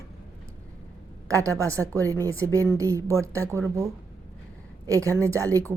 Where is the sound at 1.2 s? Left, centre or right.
Centre.